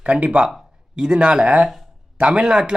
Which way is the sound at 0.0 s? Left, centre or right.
Right.